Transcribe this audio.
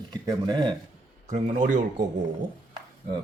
있기 때문에 그런 건 어려울 거고.